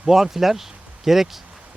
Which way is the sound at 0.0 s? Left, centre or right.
Centre.